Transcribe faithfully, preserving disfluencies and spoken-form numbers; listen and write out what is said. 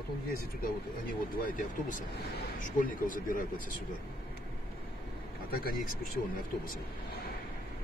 Он ездит сюда, вот они вот два эти автобуса, школьников забирают вот сюда. А так они экскурсионные автобусы.